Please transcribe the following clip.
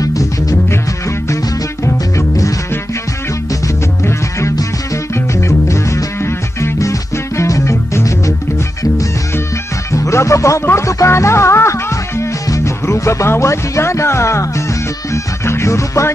Rabokoon burtukaanaa, boruu gabaa wajjiyaanaa, shurrubbaan.